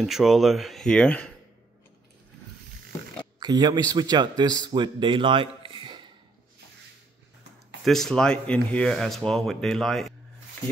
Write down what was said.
Controller here. Can you help me switch out this with daylight? This light in here as well with daylight. Can you